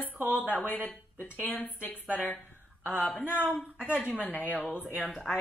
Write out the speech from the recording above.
Cold, that way that the tan sticks better. But now I gotta do my nails, and I